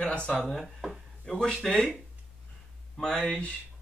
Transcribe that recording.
Engraçado, né? Eu gostei, mas.